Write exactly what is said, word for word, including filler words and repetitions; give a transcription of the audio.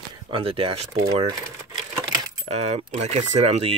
On the dashboard. Um, like I said, I'm the